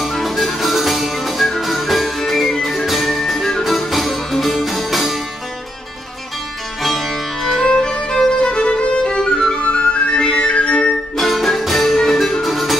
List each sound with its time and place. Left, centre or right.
0.1 s music: centre
6.8 s music: centre
7.6 s music: centre
9.6 s music: left
11.1 s music: centre